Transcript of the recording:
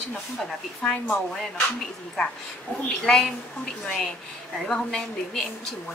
Chứ nó không phải là bị phai màu hay là nó không bị gì cả, cũng không bị lem, cũng không bị nhòe. Đấy, và hôm nay em đến thì em cũng chỉ muốn